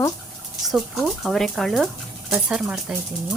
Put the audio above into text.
ಸೊಪ್ಪು ಅವರೆಕಾಳು ಬಸ್ಸಾರು ಮಾಡ್ತಾಯಿದ್ದೀನಿ.